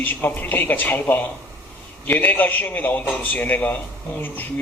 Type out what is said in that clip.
20판 풀 테니까 잘 봐. 얘네가 시험에 나온다고 그랬어, 얘네가. 좀 주의.